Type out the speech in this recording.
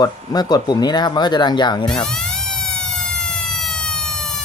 เมื่อกดปุ่มนี้นะครับ มันก็จะดังยาวอย่างนี้นะครับ